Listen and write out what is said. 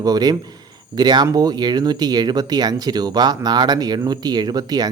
രൂപ വരെയും, ഗ്രാമ്പു 775 രൂപ, നാടൻ 875.